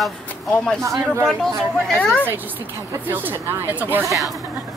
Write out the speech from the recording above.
All my cedar bundles over here. I was gonna say, just think how you feel tonight. It's a workout.